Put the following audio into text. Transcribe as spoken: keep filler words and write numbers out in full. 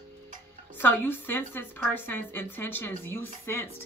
So you sense this person's intentions. You sensed